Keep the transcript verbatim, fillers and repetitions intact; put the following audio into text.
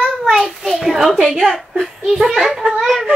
Right there. Okay, get up. You should.